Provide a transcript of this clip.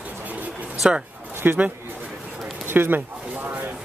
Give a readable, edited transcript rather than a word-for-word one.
Sir, excuse me? Excuse me.